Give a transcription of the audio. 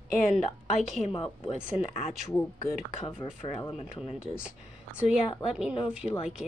And I came up with an actual good cover for Elemental Ninjas. So yeah, let me know if you like it.